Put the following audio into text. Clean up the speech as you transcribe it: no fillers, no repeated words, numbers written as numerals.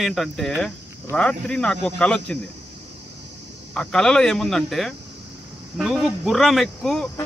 ఏంటంటే, రాత్రి నాకు ఒక కల వచ్చింది. ఆ కలలో ఏముందంటే, నువ్వు గుర్రం ఎక్కు.